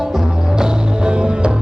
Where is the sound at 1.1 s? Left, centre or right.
Right.